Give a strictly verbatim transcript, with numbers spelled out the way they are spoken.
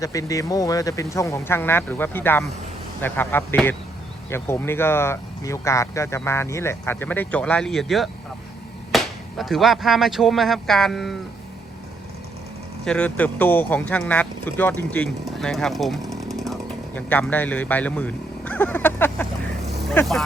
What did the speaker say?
จะเป็น demo ไม่ว่าจะเป็นช่องของช่างนัดหรือว่าพี่ดำนะครับ อัปเดต อย่างผมนี่ก็มีโอกาสก็จะมานี้แหละ อาจจะไม่ได้เจาะรายละเอียดเยอะ ครับ ก็ถือว่าพามาชมนะครับการเจริญเติบโตของช่างนัดสุดยอดจริง ๆ นะครับผม ยังจำได้เลยใบละหมื่น โรงพยาบาล